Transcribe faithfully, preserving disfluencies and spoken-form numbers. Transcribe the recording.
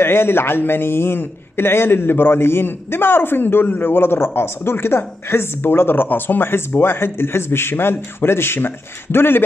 العيال العلمانيين، العيال الليبراليين، دي معروفين دول ولاد الرقاصه، دول كده حزب ولاد الرقاصه، هم حزب واحد، الحزب الشمال، ولاد الشمال، دول اللي.